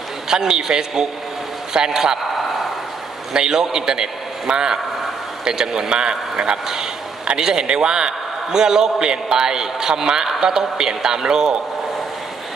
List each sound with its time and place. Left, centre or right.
0.3 s a man's voice: right
3.3 s a man's voice: right